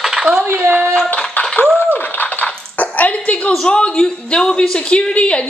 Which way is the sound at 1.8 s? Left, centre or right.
Left.